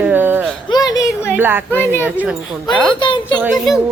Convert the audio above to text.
Black వేయచ్చు అనుకుంటా. So ఈ.